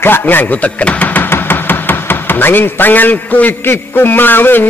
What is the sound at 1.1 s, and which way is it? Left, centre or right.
Chopping, left.